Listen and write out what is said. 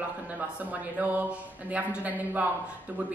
Blocking them or someone you know and they haven't done anything wrong, they would be.